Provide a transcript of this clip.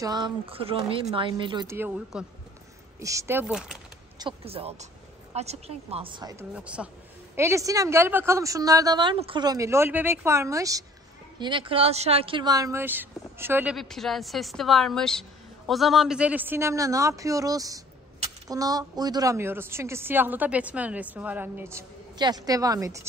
Cam Kuromi My Melody'ye uygun. İşte bu. Çok güzel oldu. Açık renk mi alsaydım yoksa? Elif Sinem gel bakalım şunlarda var mı Kuromi? Lol bebek varmış. Yine Kral Şakir varmış. Şöyle bir prensesli varmış. O zaman biz Elif Sinem'le ne yapıyoruz? Bunu uyduramıyoruz. Çünkü siyahlı da Batman resmi var anneciğim. Gel devam edeceğiz.